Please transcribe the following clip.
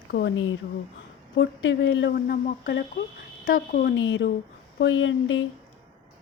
ఎక్కువ నీరు, పొట్టి వేళ్ళు ఉన్న మొక్కలకు తక్కువ నీరు పోయండి.